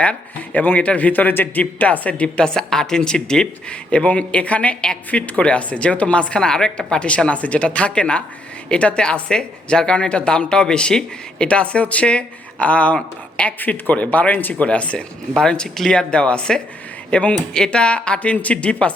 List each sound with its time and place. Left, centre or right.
0.0 s a man's voice: left
1.8 s speech: left
2.4 s speech: centre; by 4.8 s left
4.8 s speech: left
7.3 s speech: left
13.6 s a man's voice: left
13.9 s speech: left
15.4 s speech: centre; by 18.9 s left